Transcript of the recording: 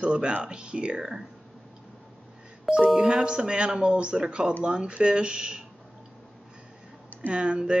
Till about here. So you have some animals that are called lungfish, and